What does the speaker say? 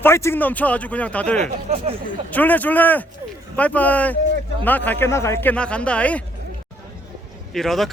파이팅 넘쳐 아주 그냥 다들. 줄래 줄래. 빠이빠이. 나 갈게, 나 갈게, 나 간다. 이 라다크.